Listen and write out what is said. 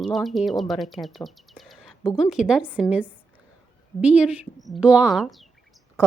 Ve berekatuhu. Bugünkü dersimiz bir dua.